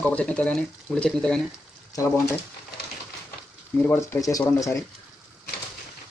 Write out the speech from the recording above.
కొబ్బరి చట్నీతో కానీ ఉల్లి చట్నీతో కానీ చాలా బాగుంటాయి. మీరు కూడా ట్రై చేసి చూడండి ఒకసారి.